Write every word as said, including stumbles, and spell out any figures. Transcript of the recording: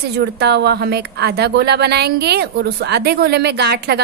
से जुड़ता हुआ हम एक आधा गोला बनाएंगे और उस आधे गोले में गांठ लगा।